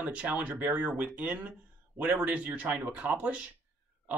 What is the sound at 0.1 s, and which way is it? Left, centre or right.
Speech, centre.